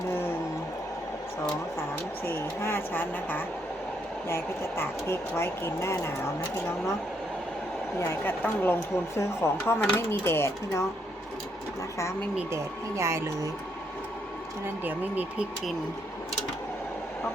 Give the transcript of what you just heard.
1 2 3 4 5 ชั้นนะคะ ยายก็จะตากพริกไว้กินหน้าหนาวนะพี่น้องเนาะ ยายก็ต้องลงทุนซื้อของเพราะมันไม่มีแดดพี่น้อง นะคะ ไม่มีแดดให้ยายเลย ฉะนั้นเดี๋ยวไม่มีพริกกิน เพราะ